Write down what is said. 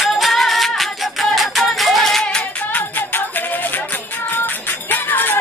Corazones, ¿dónde pondré yo mío? Que no lo